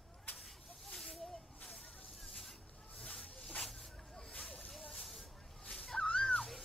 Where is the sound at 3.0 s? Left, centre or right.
Left.